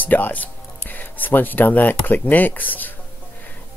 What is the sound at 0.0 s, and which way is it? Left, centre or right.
Speech, left.